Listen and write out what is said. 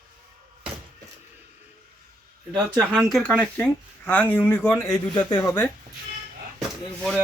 এটা হচ্ছে হাঙ্কের connecting, Hang unicorn এই দুটাতে হবে। এরপরে।